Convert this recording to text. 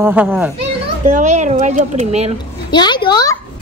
Te lo voy a robar yo primero. ¿Ya yo?